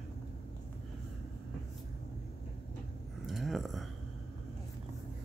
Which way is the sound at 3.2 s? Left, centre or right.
Centre.